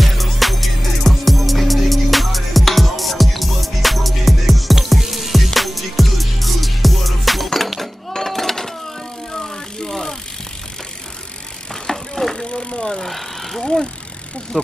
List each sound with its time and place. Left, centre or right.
0.0 s music: centre
7.4 s a sound: centre
9.3 s bicycle: centre
11.7 s vehicle: centre
12.4 s vehicle: left
13.0 s a sound: centre
13.6 s vehicle: centre